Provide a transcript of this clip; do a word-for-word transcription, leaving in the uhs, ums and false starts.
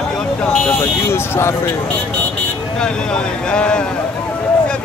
There's a huge traffic.